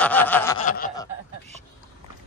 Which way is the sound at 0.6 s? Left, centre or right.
Left.